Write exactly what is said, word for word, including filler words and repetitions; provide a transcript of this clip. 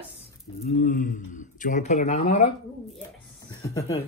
Mmm. Do you want to put it on, Otto? Ooh, yes.